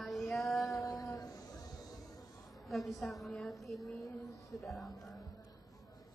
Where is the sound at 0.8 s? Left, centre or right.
Left.